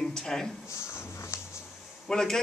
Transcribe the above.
10. Well, again,